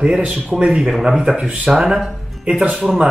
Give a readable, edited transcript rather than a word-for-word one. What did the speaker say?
Su come vivere una vita più sana e trasformare.